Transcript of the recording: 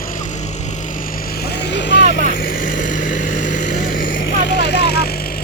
มันไม่มีที่ข้ามอ่ะ ข้ามเท่าไหร่ได้ครับ